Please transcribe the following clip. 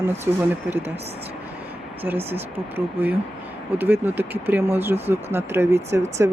Цього не передасть. Зараз я спробую. От видно такий прямо зв'язок на траві. Це.